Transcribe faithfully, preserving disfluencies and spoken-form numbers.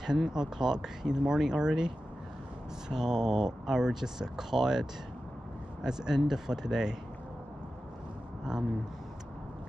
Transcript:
ten o'clock in the morning already, so I will just call it as end for today. Um.